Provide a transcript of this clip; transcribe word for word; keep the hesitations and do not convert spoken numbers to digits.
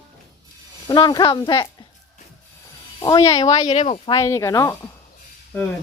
นอนค่ำแท้ โอ้ใหญ่ไว้อยู่ได้บอกไฟนี่กะเนาะ เออ